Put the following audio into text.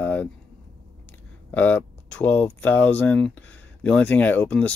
Up 12,000. The only thing I opened this